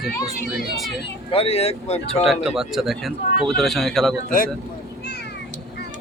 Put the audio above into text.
প্রস্তুতি নিচ্ছে। ছোট একটা বাচ্চা দেখেন কবুতরের সঙ্গে খেলা করতেছে।